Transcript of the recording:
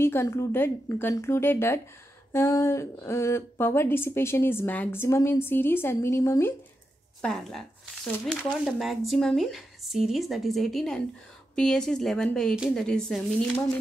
We concluded that power dissipation is maximum in series and minimum in parallel. So we got the maximum in series, that is 18, and PS is 11 by 18, that is minimum.